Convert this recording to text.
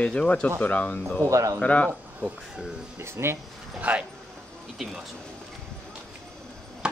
形状はちょっとラウンドからボックスですね。はい、行ってみましょう。